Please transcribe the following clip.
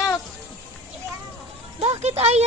Bakit ayaw?